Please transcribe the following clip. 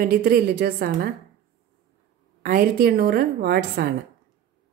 23 ലിറ്റേഴ്സാണ്. 1800 വാട്ട്സാണ്.